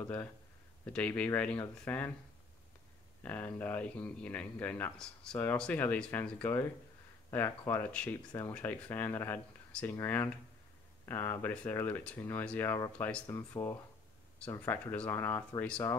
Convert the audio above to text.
The dB rating of the fan, and you can, you know, you can go nuts. So I'll see how these fans go. They are quite a cheap Thermaltake fan that I had sitting around, but if they're a little bit too noisy, I'll replace them for some Fractal Design R3 style.